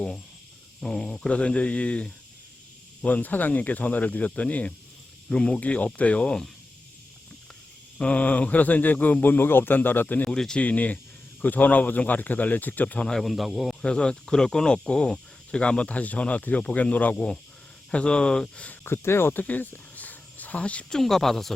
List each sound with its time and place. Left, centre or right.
0.8 s speech: centre
7.9 s speech: left
10.2 s speech: centre
10.6 s speech: left
13.1 s speech: centre
13.8 s speech: centre
18.9 s speech: left
20.9 s speech: centre